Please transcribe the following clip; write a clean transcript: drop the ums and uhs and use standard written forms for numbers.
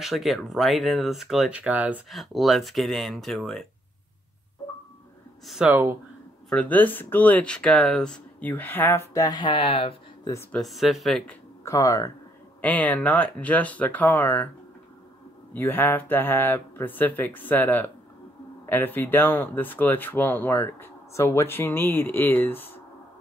Actually get right into this glitch, guys. Let's get into it. So for this glitch, guys, you have to have the specific car, and not just the car, you have to have specific setup, and if you don't, this glitch won't work. So what you need is